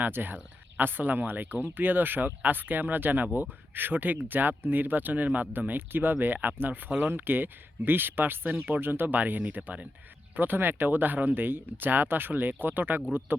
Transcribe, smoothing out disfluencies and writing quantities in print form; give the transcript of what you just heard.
নাজেহাল। আসসালামু আলাইকুম প্রিয় দর্শক, আজকে আমরা জানাবো সঠিক জাত নির্বাচনের মাধ্যমে কিভাবে আপনার ফলনকে 20% পর্যন্ত বাড়িয়ে নিতে পারেন। প্রথমে একটা উদাহরণ দেই, জাত আসলে কতটা গুরুত্ব।